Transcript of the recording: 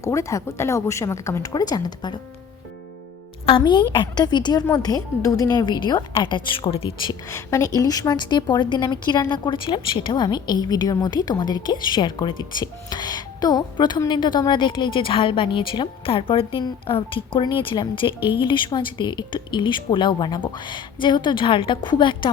করে থাকো তাহলে অবশ্যই আমাকে কমেন্ট করে জানাতে পারো। আমি এই একটা ভিডিওর মধ্যে দুদিনের ভিডিও অ্যাটাচ করে দিচ্ছি, মানে ইলিশ মাছ দিয়ে পরের দিন আমি কী রান্না করেছিলাম সেটাও আমি এই ভিডিওর মধ্যেই তোমাদেরকে শেয়ার করে দিচ্ছি। তো প্রথম দিন তো তোমরা দেখলেই যে ঝাল বানিয়েছিলাম, তারপরের দিন ঠিক করে নিয়েছিলাম যে এই ইলিশ মাছ দিয়ে একটু ইলিশ পোলাও বানাবো, যেহেতু ঝালটা খুব একটা।